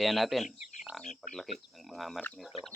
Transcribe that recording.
Kaya natin ang paglaki ng mga manok nito.